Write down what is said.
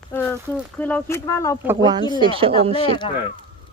เออคือเราคิดว่าเราปลูก ผักหวาน ไว้กินแหละ 10ชะอม อันดับแรกอะ ใช่